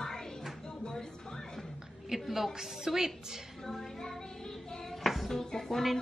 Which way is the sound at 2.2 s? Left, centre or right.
Centre.